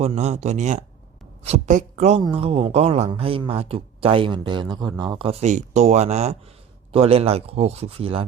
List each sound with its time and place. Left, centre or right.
0.0 s speech: right